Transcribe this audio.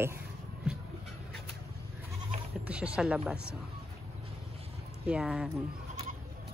Ito siya sa labas. Oh. Yan.